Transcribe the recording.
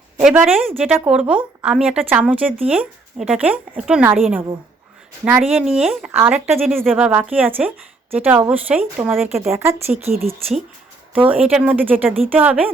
এবারে যেটা করব, আমি একটা চামচের দিয়ে এটাকে একটু নাড়িয়ে নেব। নাড়িয়ে নিয়ে আরেকটা জিনিস দেওয়া বাকি আছে, যেটা অবশ্যই তোমাদেরকে দেখাচ্ছি কি দিচ্ছি। তো এটার মধ্যে যেটা দিতে হবে।